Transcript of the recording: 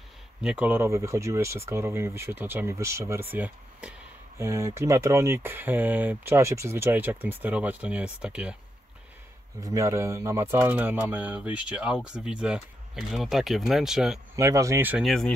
Niekolorowy, wychodziły jeszcze z kolorowymi wyświetlaczami wyższe wersje. Klimatronik, trzeba się przyzwyczaić, jak tym sterować, to nie jest takie w miarę namacalne. Mamy wyjście AUX, widzę. Także no takie wnętrze. Najważniejsze, nie zniszczyć.